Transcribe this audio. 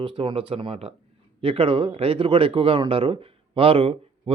చూస్తూ ఉండొచ్చు అనమాట. ఇక్కడ రైతులు కూడా ఎక్కువగా ఉన్నారు. వారు.